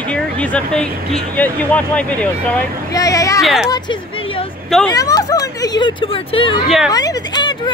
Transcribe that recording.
Here, he's a big. You watch my videos, all right? Yeah. I watch his videos. Go. And I'm also a YouTuber too. Yeah. My name is Andrew.